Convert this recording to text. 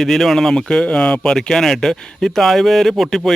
രീതിയിൽ വേണം നമുക്ക് പറിക്കാനായിട്ട്. ഈ തായ്വേര് പൊട്ടിപ്പോയി.